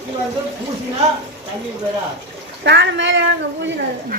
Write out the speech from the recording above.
வந்து பூசினா தண்ணி வராது. காண மேலே வாங்க பூசினா.